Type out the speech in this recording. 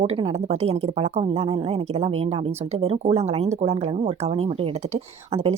போட்டுட்டு நடந்து பார்த்து எனக்கு இது பழக்கம் இல்லை, ஆனால் எனக்கு இதெல்லாம் வேண்டாம் அப்படின்னு சொல்லிட்டு வெறும் கூழாங்கல் 5 கூழாங்கலும் ஒரு கவனையும் மட்டும் எடுத்துட்டு அந்த.